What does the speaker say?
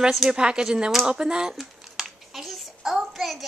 The rest of your package and then we'll open that? I just opened